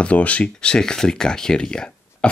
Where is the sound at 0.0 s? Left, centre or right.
Left.